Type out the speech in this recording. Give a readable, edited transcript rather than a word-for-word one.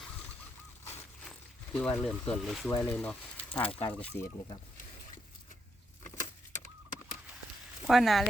คือว่าเริ่มต้นเลยสวยเลยเนาะทางการเกษตรนี่ครับ พอหน้า